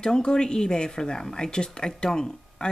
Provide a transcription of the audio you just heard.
Don't go to eBay for them. I don't.